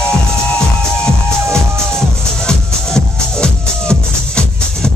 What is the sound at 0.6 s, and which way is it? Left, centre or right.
Music, centre.